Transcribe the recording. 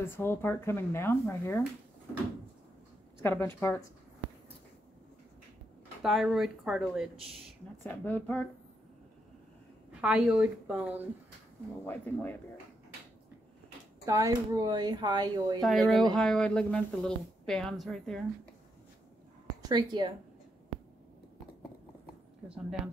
This whole part coming down right here. It's got a bunch of parts. Thyroid cartilage. That's that bowed part. Hyoid bone. A little white thing way up here. Thyrohyoid Thyrohyoid ligament, the little bands right there. Trachea. Goes on down.